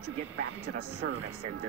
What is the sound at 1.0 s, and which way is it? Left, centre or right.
Speech, right.